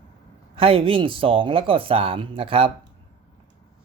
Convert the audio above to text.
ให้วิ่ง 2 แล้วก็ 3 นะครับ